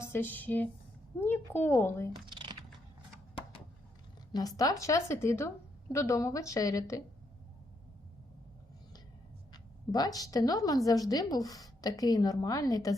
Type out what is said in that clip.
Ще ніколи. Настав час іти додому вечеряти. Бачите, Норман завжди був такий нормальний та